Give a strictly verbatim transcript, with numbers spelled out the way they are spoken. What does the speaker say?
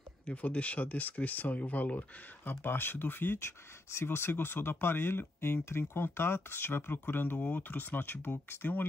Eu vou deixar a descrição e o valor abaixo do vídeo. Se você gostou do aparelho, entre em contato. Se estiver procurando outros notebooks, dê uma